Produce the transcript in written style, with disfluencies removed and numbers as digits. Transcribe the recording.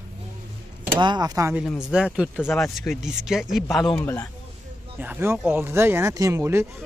Va avtomobilimizda to'rtta заводской diska и balon bilan. Gap yo'q, oldida yana тем более.